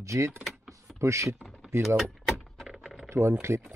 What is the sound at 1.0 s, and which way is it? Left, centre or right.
Speech, right.